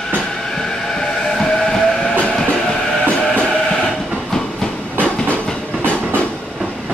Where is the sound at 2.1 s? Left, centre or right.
Left.